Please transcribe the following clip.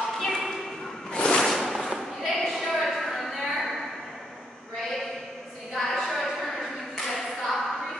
Here. You didn't show a turn there, right? So you gotta show a turn, which means you gotta stop 3